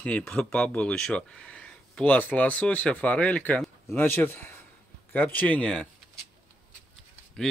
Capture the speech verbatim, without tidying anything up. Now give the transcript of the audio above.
С ней побыл еще пласт лосося, форелька. Значит, копчение.